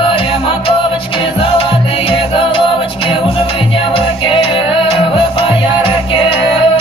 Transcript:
Маковочки, золотые головочки, уже вы девки, вы боярки.